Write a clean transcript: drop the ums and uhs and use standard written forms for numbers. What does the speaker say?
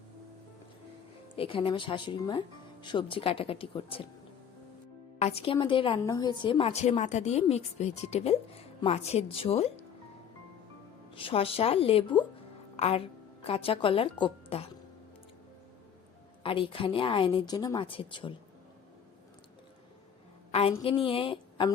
এখানে আমার শাশুড়ি মা সবজি কাটাকাটি করছেন। আজকে আমাদের রান্না হয়েছে মাছের মাথা দিয়ে মিক্স ভেজিটেবল, মাছের ঝোল, শসা, লেবু আর কাঁচা কলার কোপ্তা। আর এখানে আয়নের জন্য মাছের ঝোল। আয়নকে নিয়ে আমরা।